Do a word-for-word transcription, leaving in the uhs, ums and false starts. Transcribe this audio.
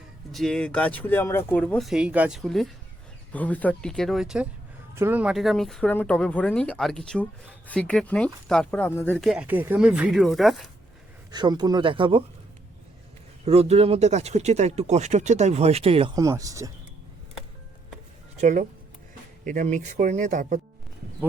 যে গাছগুলি আমরা করব সেই গাছগুলির ভবিষ্যৎ টিকে রয়েছে। চলুন মাটিটা মিক্স করে আমি টবে ভরে নিই, আর কিছু সিক্রেট নেই। তারপর আপনাদেরকে একে একে আমি ভিডিওটা সম্পূর্ণ দেখাবো। রোদ্দুরের মধ্যে কাজ করছি তাই একটু কষ্ট হচ্ছে, তাই ভয়েসটা এরকম আসছে। চলো এটা মিক্স করে নিয়ে তারপর।